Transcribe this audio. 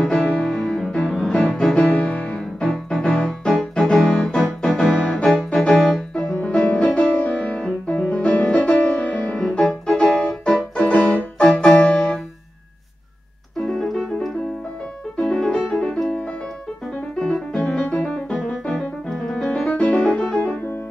(no speech)